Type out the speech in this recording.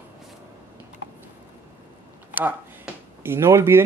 Ah, y no olviden.